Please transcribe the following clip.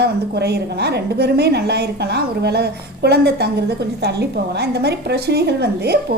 வந்து குறை இருக்கலாம். ரெண்டு பேருமே நல்லா இருக்கலாம். ஒரு வேளை குழந்தை தங்குறது கொஞ்சம் தள்ளி போகலாம். இந்த மாதிரி பிரச்சனைகள் வந்து.